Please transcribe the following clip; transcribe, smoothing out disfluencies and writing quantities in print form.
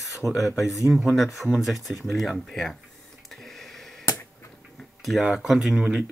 Bei 765 Milliampere. Der